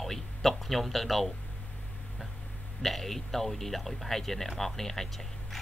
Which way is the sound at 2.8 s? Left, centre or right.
Centre.